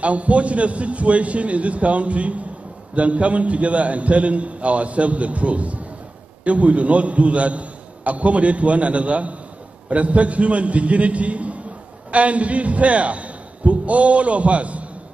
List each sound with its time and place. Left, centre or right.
0.0 s a man's voice: right